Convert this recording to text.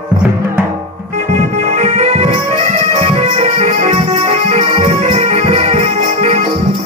(no speech)